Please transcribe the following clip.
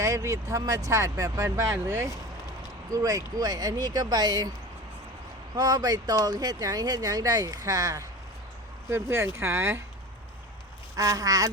ยฤทธิ์ธรรมชาติแบบบ้านๆเลย กล้วยกล้วย อันนี้ก็ใบ ห่อใบตองเฮ็ดหยังเฮ็ดหยังได้ค่ะ เพื่อนๆค่ะ อาหาร